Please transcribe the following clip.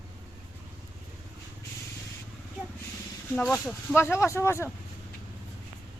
না, বসো বসো বসো বসো।